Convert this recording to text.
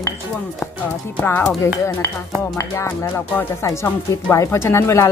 ในช่วงที่ปลาออกเยอะๆนะคะ ก็มาย่างแล้วเราก็จะใส่ช่องฟิตไว้ เพราะฉะนั้นเวลา